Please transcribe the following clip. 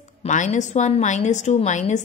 minus 1, minus 2, minus